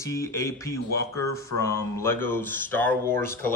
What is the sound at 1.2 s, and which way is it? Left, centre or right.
Speech, left.